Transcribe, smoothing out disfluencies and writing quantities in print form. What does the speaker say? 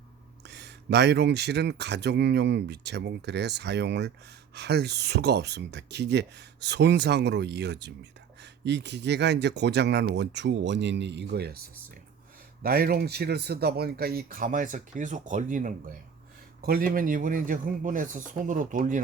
나이롱실은 가정용 재봉틀에 사용을 할 수가 없습니다. 기계 손상으로 이어집니다. 이 기계가 이제 고장난 주 원인이 이거였었어요. 나이롱실을 쓰다 보니까 이 가마에서 계속 걸리는 거예요. 걸리면 이분이 이제 흥분해서 손으로 돌리는.